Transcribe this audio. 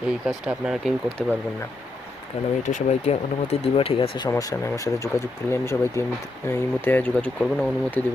এই কাজটা আপনারা কেউই করতে পারবেন না, কারণ আমি এটা সবাইকে অনুমতি দিব, ঠিক আছে, সমস্যা নেই, আমার সাথে যোগাযোগ করলে আমি সবাইকে ইমোতে যোগাযোগ করবো না, অনুমতি দিব।